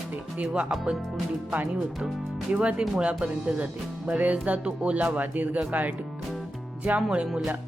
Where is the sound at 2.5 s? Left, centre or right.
Right.